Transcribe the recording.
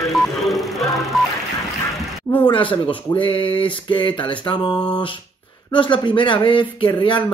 Buenas amigos culés, ¿qué tal estamos? No es la primera vez que Real